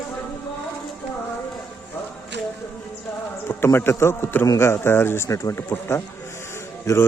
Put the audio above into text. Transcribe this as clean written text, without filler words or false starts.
పుట్టమట్టితో కృత్రిమంగా తయారు చేసినటువంటి పుట్ట. ఈరోజు.